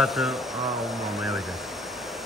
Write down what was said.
Aa, umma.